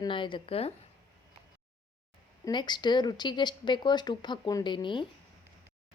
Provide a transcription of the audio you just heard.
ನಾ ಇದಕ್ಕೆ. ನೆಕ್ಸ್ಟ್ ರುಚಿಗೆ ಎಷ್ಟು ಬೇಕೋ ಅಷ್ಟು ಉಪ್ಪು ಹಾಕ್ಕೊಂಡೇನಿ.